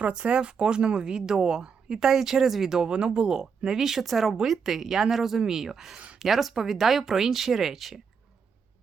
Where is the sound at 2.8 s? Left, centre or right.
Right; by 8.0 s centre.